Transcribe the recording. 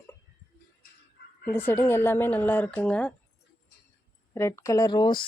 இந்த செடிங்க எல்லாமே நல்லா இருக்குங்க. Red colour rose.